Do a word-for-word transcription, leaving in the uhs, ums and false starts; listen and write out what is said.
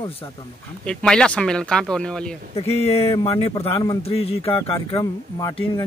उस हिसाब से हम लोग काम। एक महिला सम्मेलन कहाँ पे होने वाली है? देखिए, ये माननीय प्रधानमंत्री जी का कार्यक्रम मार्टिनगंज।